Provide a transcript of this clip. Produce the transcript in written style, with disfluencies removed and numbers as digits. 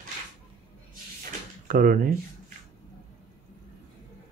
কারণে।